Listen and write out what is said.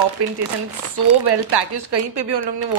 Top in taste and so well packaged. कहीं पे भी उन लोग ने वो।